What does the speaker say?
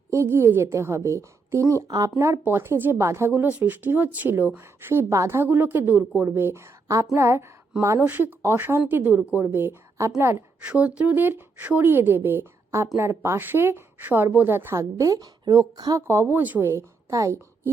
এগিয়ে যেতে হবে। তিনি আপনার পথে যে বাধাগুলো সৃষ্টি হচ্ছিল সেই বাধাগুলোকে দূর করবে, আপনার মানসিক অশান্তি দূর করবে, আপনার শত্রুদের সরিয়ে দেবে, আপনার পাশে সর্বদা থাকবে রক্ষা কবচ হয়ে। তাই।